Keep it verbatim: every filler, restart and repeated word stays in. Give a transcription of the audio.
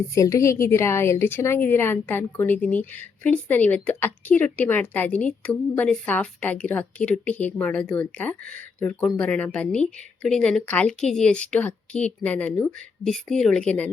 ಎಲ್ಲರೂ ಹೇಗಿದ್ದೀರಾ? ಎಲ್ಲರೂ ಚೆನ್ನಾಗಿದ್ದೀರಾ ಅಂತ ಅಂದ್ಕೊಂಡಿದ್ದೀನಿ. ಫ್ರೆಂಡ್ಸ್, ನಾನು ಇವತ್ತು ಅಕ್ಕಿ ರೊಟ್ಟಿ ಮಾಡ್ತಾ ಇದ್ದೀನಿ. ತುಂಬಾ ಸಾಫ್ಟ್ ಆಗಿರೋ ಅಕ್ಕಿ ರೊಟ್ಟಿ ಹೇಗೆ ಮಾಡೋದು ಅಂತ ನೋಡ್ಕೊಂಡು ಬರೋಣ ಬನ್ನಿ. ನೋಡಿ, ನಾನು ಕಾಲು ಕೆ ಜಿಯಷ್ಟು ಅಕ್ಕಿ ಹಿಟ್ಟನ್ನ ನಾನು ಬಿಸಿನೀರೊಳಗೆ ನಾನು.